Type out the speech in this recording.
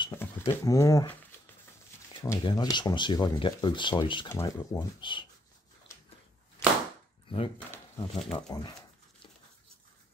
Up a bit more. Try again. I just want to see if I can get both sides to come out at once. Nope. How about that one?